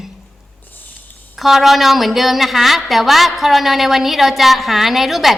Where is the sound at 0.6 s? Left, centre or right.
Left.